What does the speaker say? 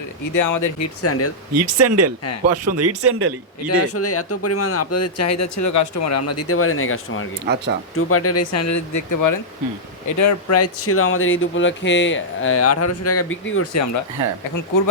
ঈদে আমাদের hit sandal. Hit sandal? হ্যাঁ। অসুন্দর হিট স্যান্ডেল। এটা আসলে এত পরিমাণ আপনাদের চাহিদা ছিল কাস্টমার, আমরা দিতে পারি না কাস্টমারকে। টু পার্টের এই স্যান্ডেল দেখতে পারেন। এটার প্রাইস ছিল আমাদের ঈদ উপলক্ষে 1800 টাকা বিক্রি করছি আমরা। এখন।